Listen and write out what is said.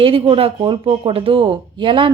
ఏది కూడా కోల్పోకూడదు. ఎలా?